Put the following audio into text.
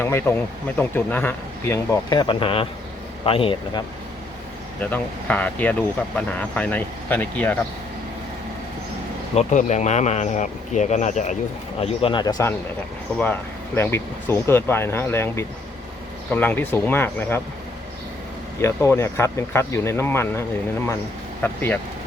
ยังไม่ตรงจุดนะฮะเพียงบอกแค่ปัญหาปลายเหตุนะครับ เดี๋ยวต้องผ่าเกียร์ดูครับปัญหาภายในเกียร์ครับ รถเพิ่มแรงม้ามานะครับ เกียร์ก็น่าจะอายุก็น่าจะสั้นนะครับเพราะว่าแรงบิดสูงเกินไปนะฮะแรงบิด กำลังที่สูงมากนะครับ เกียร์ออโต้เนี่ยคลัตช์เป็นคลัตช์อยู่ในน้ำมันนะอยู่ในน้ำมันคลัตช์เปียก